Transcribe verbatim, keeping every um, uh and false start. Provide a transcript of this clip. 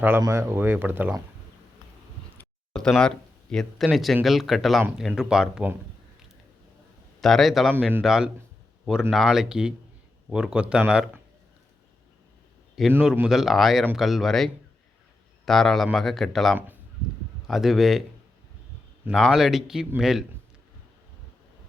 தாராளமாக உபயோகப்படுத்தலாம். கொத்தனார் எத்தனை செங்கல் கட்டலாம் என்று பார்ப்போம். தரைத்தளம் என்றால் ஒரு நாளைக்கு ஒரு கொத்தனார் எண்ணூறு முதல் ஆயிரம் கல் வரை தாராளமாக கட்டலாம். அதுவே நாலடிக்கு மேல்.